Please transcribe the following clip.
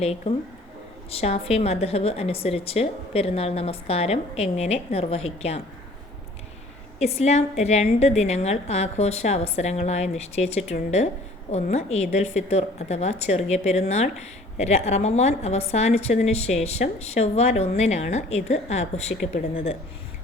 അലൈക്കും. ഷാഫി മദ്ഹബ് അനുസരിച്ച് പെരുന്നാൾ നമസ്കാരം എങ്ങനെ നിർവഹിക്കാം? ഇസ്ലാം രണ്ട് ദിനങ്ങൾ ആഘോഷ അവസരങ്ങളായി നിശ്ചയിച്ചിട്ടുണ്ട്. ഒന്ന് ഈദുൽ ഫിത്തുർ അഥവാ ചെറിയ പെരുന്നാൾ. റമളാൻ അവസാനിച്ചതിന് ശേഷം ശവ്വാൽ 1-നാണ് ഇത് ആഘോഷിക്കപ്പെടുന്നത്.